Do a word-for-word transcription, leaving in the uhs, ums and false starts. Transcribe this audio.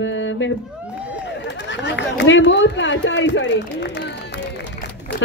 महमूद का, sorry sorry.